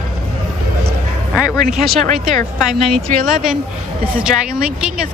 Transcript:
All right, we're gonna cash out right there, $593.11. This is Dragon Link Genghis.